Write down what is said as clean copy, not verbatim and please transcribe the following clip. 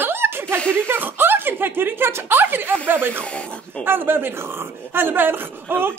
Oh, kitty cat, kitty cat, oh, kitty cat, kitty cat, oh, kitty, and the band, and the band, and the band, oh.